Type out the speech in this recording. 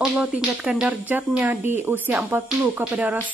Allah tingkatkan darjatnya di usia 40 kepada.